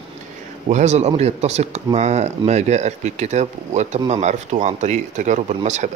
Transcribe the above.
وهذا الأمر يتسق مع ما جاء في الكتاب وتم معرفته عن طريق تجارب المسح.